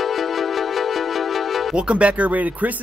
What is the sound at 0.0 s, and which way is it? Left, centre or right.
Music, centre.